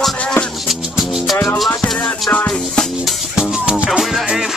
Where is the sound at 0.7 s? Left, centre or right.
Centre.